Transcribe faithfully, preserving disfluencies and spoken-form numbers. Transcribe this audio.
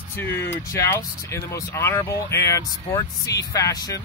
To joust in the most honorable and sportsy fashion.